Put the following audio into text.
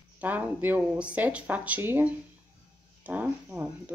Tá? Deu 7 fatias, tá? Ó,